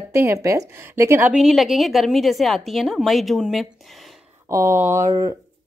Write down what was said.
लगते हैं पेस्ट, लेकिन अभी नहीं लगेंगे, गर्मी जैसे आती है ना मई जून में। और।